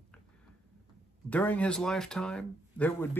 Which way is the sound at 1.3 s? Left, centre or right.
Centre.